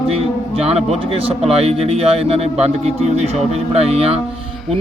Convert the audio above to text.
دی جان بجھ کے سپلائی جیہڑی آ ایہناں نے بند کیتی، اوہدی شارٹیج بنائی آ۔